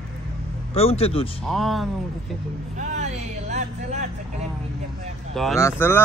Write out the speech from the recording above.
Păi unde te duci? Hai, mă, unde te duci? Lasă, lasă, că le prinde pe ea. Da, lasă,